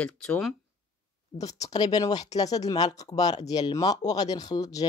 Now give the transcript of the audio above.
الثوم. ضفت تقريبا واحد 3 د المعالق كبار ديال الماء وغادي نخلط.